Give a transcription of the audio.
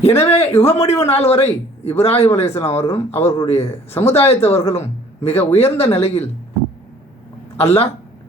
எனவே யுகமுடிவு நாள் வரை இப்ராஹிம் அலைஹிஸ்ஸலாம் அவர்களும் அவர்களுடைய சமுதாயத்தவர்களும் மிக உயர்ந்த நிலையில் அல்லாஹ்.